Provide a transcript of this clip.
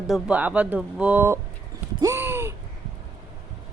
ধুবো, আবার ধুবো।